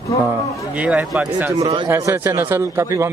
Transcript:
हाँ, ये है पाकिस्तान से। ऐसे ऐसे नस्ल काफ़ी वहाँ।